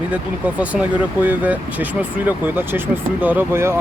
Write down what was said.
Millet bunu kafasına göre koyuyor ve çeşme suyuyla koyuyorlar. Çeşme suyuyla arabaya.